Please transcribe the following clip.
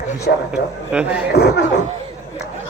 Siapa tuh?